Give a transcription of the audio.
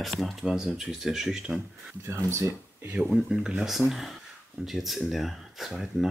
Ersten Nacht war sie natürlich sehr schüchtern. Und wir haben sie hier unten gelassen. Und jetzt in der zweiten Nacht.